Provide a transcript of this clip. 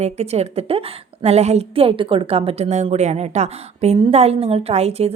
ഒക്കെ ചേർത്തിട്ട് നല്ല ഹെൽത്തി ആയിട്ട് കൊടുക്കാൻ പറ്റുന്നതും കൂടിയാണ് കേട്ടോ. അപ്പോൾ എന്തായാലും നിങ്ങൾ ട്രൈ ചെയ്ത്.